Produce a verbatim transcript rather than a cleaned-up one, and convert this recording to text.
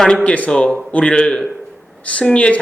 하나님께서 우리를 승리의